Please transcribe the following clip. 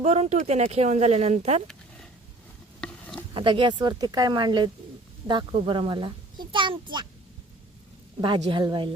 भरून ठेवते ना खेळून झाल्यानंतर. आता गॅसवरती काय मांडले दाखव बरं मला. भाजी हलवायला.